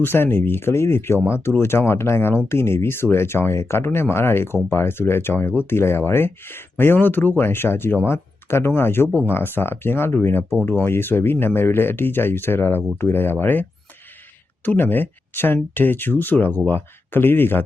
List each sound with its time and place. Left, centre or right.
0.0 s speech: left